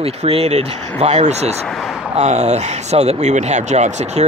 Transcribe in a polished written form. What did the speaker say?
Created viruses so that we would have job security.